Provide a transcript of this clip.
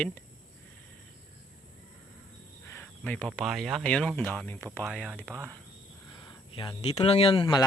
May papaya. Ayan oh, daming papaya, di ba? Yan, dito lang yan.